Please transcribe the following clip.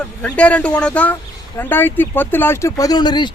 ரெண்டே ரெண்டு ஓனர் தான். 2010 லாஸ்ட்டு, 11.